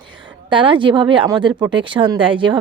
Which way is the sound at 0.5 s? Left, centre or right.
Right.